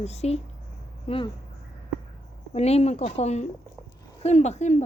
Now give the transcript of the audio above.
สิ วันนี้มันก็คงขึ้นบ่ขึ้นบ่